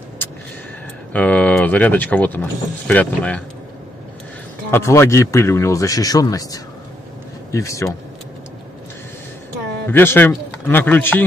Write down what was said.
Зарядочка вот она, спрятанная. От влаги и пыли у него защищенность. И все. Вешаем на ключи.